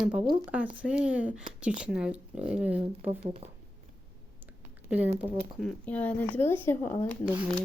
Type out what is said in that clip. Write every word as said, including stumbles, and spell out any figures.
Павук, а це дівчина е, павук. Людина павук. Я не дивилася його, але думаю.